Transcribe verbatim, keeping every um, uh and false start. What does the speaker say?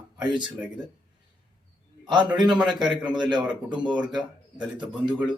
ಆಯೋಜಿಸಲಾಗಿದೆ. ಆ ನುಡಿನಮನ ಕಾರ್ಯಕ್ರಮದಲ್ಲಿ ಅವರ ಕುಟುಂಬ ವರ್ಗ, ದಲಿತ ಬಂಧುಗಳು.